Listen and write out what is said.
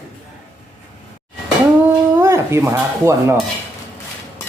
โอ้ย อภิมหาควรเนาะ